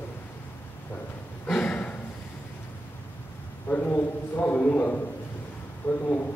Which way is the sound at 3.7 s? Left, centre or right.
Left.